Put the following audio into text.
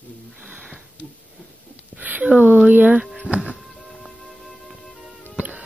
So yeah.